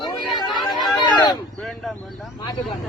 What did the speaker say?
வேண்டாம் வேண்டாம்.